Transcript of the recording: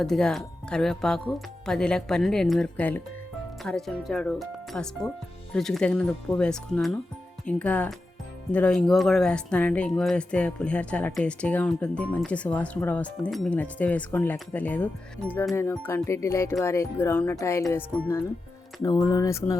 కొద్దిగా కరివేపాకు, 10 లేక 12 ఎండుమిరపకాయలు, అర చెంచాడు పసుపు, రుచికి తగినంత ఉప్పు వేసుకున్నాను. ఇంకా ఇందులో ఇంగువ కూడా వేస్తున్నానండి. ఇంగువ వేస్తే పులిహోర చాలా టేస్టీగా ఉంటుంది, మంచి సువాసన కూడా వస్తుంది. మీకు నచ్చితే వేసుకోండి, లేకపోతే లేదు. ఇందులో నేను కంట్రీ డిలైట్ వారి గ్రౌండ్నట్ ఆయిల్ వేసుకుంటున్నాను. నువ్వుల నూనె వేసుకున్న.